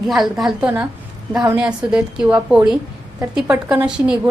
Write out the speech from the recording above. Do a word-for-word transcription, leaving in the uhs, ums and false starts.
घाल घालतो ना, घावणे असू देत किंवा पोळी, तर ती पटकन अशी निघून.